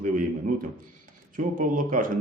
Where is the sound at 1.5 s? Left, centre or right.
Right.